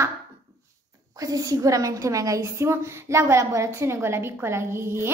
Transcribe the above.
Questo è sicuramente megaissimo. La collaborazione con la piccola Kiki.